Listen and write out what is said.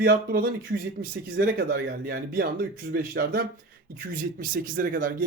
Fiyat buradan 278'lere kadar geldi. Yani bir anda 305'lerden 278'lere kadar.